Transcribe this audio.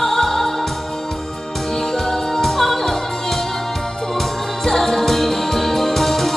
네가 가면 내가 혼자니.